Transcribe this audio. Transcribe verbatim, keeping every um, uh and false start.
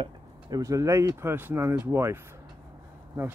It was a lay person and his wife. Now,